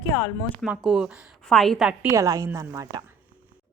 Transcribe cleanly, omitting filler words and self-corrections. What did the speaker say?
Almost మాకు 5:30 అలా అయిందనమాట.